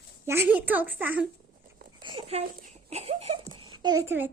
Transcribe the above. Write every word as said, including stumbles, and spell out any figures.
Yani doksan. Evet evet.